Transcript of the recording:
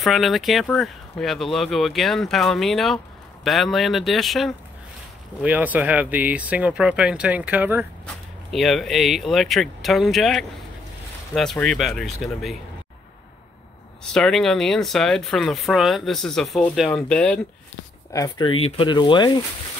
Front of the camper, we have the logo again, Palomino, Badland Edition. We also have the single propane tank cover. You have a electric tongue jack. And that's where your battery's going to be. Starting on the inside from the front, this is a fold down bed after you put it away.